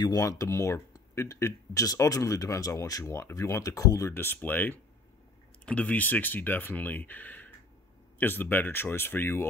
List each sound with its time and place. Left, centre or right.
0.1 s speech: left
3.1 s speech: left
4.1 s speech: left